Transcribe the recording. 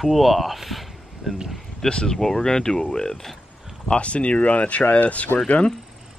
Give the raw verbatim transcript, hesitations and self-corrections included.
Cool off. And this is what we're gonna do it with. Austin, you wanna try a squirt gun?